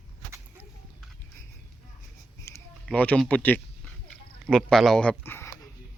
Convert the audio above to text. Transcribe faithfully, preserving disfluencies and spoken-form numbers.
รอชมโปรเจกต์ รถป่าเราครับ